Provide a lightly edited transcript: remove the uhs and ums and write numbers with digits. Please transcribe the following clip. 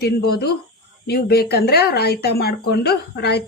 ತಿನ್ಬೋದು. ನೀವು ಬೇಕಂದರೆ ರಾಯ್ತ ಮಾಡಿಕೊಂಡು ರಾಯ್ತ.